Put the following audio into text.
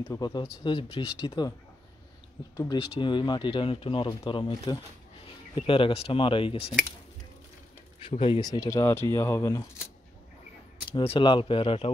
কিন্তু কথা হচ্ছে যে বৃষ্টি তো, একটু বৃষ্টি, ওই মাটিটা একটু নরম তরম হইতো, এই পেয়ারা গাছটা মারাই গেছে, শুকাই গেছে, এটা আর ইয়া হবে না। এটা হচ্ছে লাল পেয়ারাটা।